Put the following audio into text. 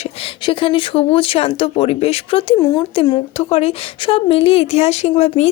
সেখানে সবুজ শান্ত পরিবেশ প্রতি মুহূর্তে মুগ্ধ করে। সব মিলিয়ে ইতিহাস কিংবা।